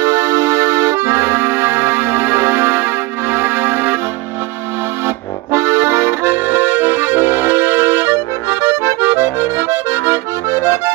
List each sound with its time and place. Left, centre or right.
0.0 s accordion: right
5.0 s accordion: right